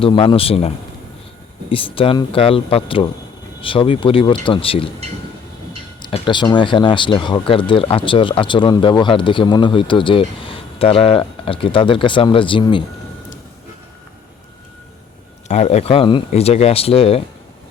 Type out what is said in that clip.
মানুষই না, স্থান কাল পাত্র সবই পরিবর্তনশীল। একটা সময় এখানে আসলে হকারদের আচার আচরণ ব্যবহার দেখে মনে হইতো যে তারা আর কি, তাদের কাছে আমরা জিম্মি। আর এখন এই জায়গায় আসলে।